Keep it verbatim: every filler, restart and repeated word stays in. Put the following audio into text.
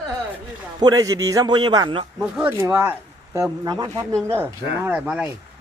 ผู้ใดสิดีซ้ำผู้ใหญ่บ้านเนาะ เมื่อคืนนี่ว่าเติมน้ำมันพันหนึ่งเด้อเดี๋ยวน้ำอะไรมาอะไร